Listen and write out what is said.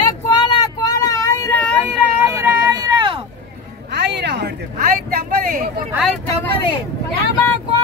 Cola Cola 1000 1000 1000 1000 1000 1050 1050. ஏமா.